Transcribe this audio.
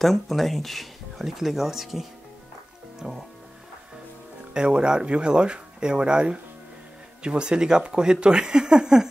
Tampo, né, gente? Olha que legal esse aqui. Ó. É horário, viu o relógio? É horário de você ligar pro corretor.